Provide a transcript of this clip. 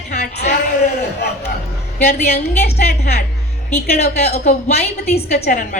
Heart, sir. You are the youngest at heart. ఇక్కడ ఒక vibe తీసుకొచ్చారనమాట.